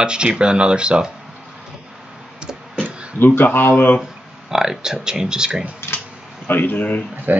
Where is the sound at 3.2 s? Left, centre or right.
Left.